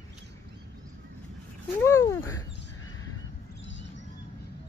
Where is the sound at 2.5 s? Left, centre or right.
Left.